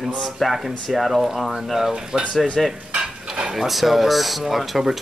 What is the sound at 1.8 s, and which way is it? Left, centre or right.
Speech, right.